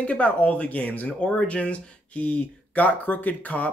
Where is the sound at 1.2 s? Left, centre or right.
Left.